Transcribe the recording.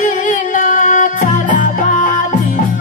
ना करबाजी।